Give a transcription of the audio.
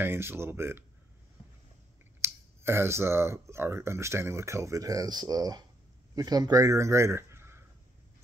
Changed a little bit as our understanding with COVID has become greater and greater.